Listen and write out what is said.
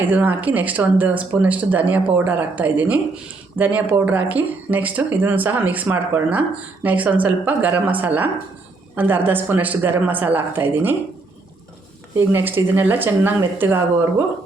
ಇದನ್ನು ಹಾಕಿ ನೆಕ್ಸ್ಟ್ ಒಂದು ಸ್ಪೂನಷ್ಟು ಧನಿಯಾ ಪೌಡರ್ ಹಾಕ್ತಾಯಿದ್ದೀನಿ. ಧನಿಯಾ ಪೌಡ್ರ್ ಹಾಕಿ ನೆಕ್ಸ್ಟು ಇದನ್ನು ಸಹ ಮಿಕ್ಸ್ ಮಾಡ್ಕೊಳ್ಳೋಣ. ನೆಕ್ಸ್ಟ್ ಒಂದು ಸ್ವಲ್ಪ ಗರಂ ಮಸಾಲ, ಒಂದು ಅರ್ಧ ಸ್ಪೂನಷ್ಟು ಗರಂ ಮಸಾಲ ಹಾಕ್ತಾಯಿದ್ದೀನಿ. ಈಗ ನೆಕ್ಸ್ಟ್ ಇದನ್ನೆಲ್ಲ ಚೆನ್ನಾಗಿ ಮೆತ್ತಗಾಗೋವರೆಗೂ.